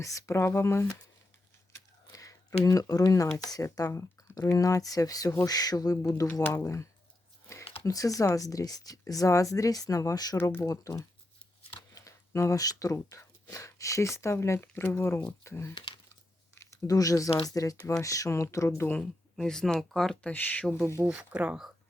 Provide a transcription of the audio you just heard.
Справами. Руйнація, так. Руйнація всього, що ви будували. Ну, це заздрість. Заздрість на вашу роботу, на ваш труд. Ще й ставлять привороти. Дуже заздрять вашому труду. І знов карта, щоб був крах.